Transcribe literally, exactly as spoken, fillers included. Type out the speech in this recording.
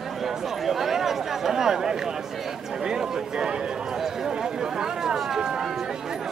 No, no, è vero, è vero perché.